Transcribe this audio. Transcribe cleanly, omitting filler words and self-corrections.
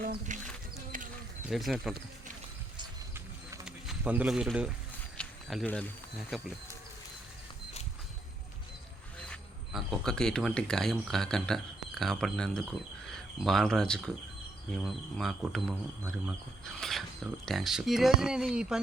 ఏడ్చినట్టు ఉంటుంది. పందుల వీరుడు అది చూడాలి, మేకప్లు. ఆ కుక్కకి ఎటువంటి గాయం కాకుండా కాపాడినందుకు బాలరాజుకు మేము మా కుటుంబం మరియు మాకు thanks చెప్తున్నాం. ఈరోజు నేను ఈ పని.